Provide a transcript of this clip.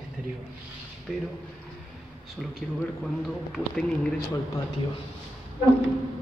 Exterior, pero solo quiero ver cuando tenga ingreso al patio.